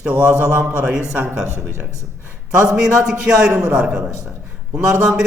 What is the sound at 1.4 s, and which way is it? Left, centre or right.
Speech, right.